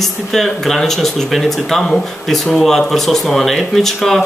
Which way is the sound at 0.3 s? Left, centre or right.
Centre.